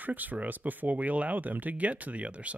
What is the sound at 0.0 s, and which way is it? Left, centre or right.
Speech, right.